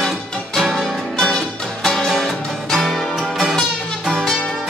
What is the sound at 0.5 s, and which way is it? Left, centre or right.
Music, centre.